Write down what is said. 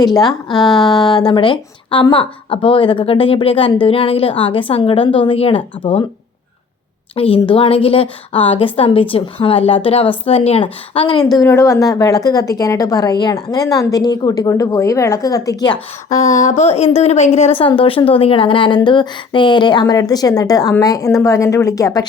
ഇല്ല നമ്മുടെ അമ്മ. അപ്പോൾ ഇതൊക്കെ കണ്ടു കഴിഞ്ഞപ്പോഴേക്കും അനന്തുവിനാണെങ്കിൽ ആകെ സങ്കടം തോന്നുകയാണ്. അപ്പോൾ ഇന്ദു ആണെങ്കിൽ ആകെ സ്തംഭിച്ചു, വല്ലാത്തൊരവസ്ഥ തന്നെയാണ്. അങ്ങനെ ഇന്ദുവിനോട് വന്ന് വിളക്ക് കത്തിക്കാനായിട്ട് പറയുകയാണ്. അങ്ങനെ നന്ദിനിയെ കൂട്ടിക്കൊണ്ട് പോയി വിളക്ക് കത്തിക്കുക. അപ്പോൾ ഇന്ദുവിന് ഭയങ്കര സന്തോഷം തോന്നുകയാണ്. അങ്ങനെ അനന്തു നേരെ അമ്മയുടെ അടുത്ത് ചെന്നിട്ട് അമ്മ എന്നും പറഞ്ഞിട്ട് വിളിക്കുക. പക്ഷേ.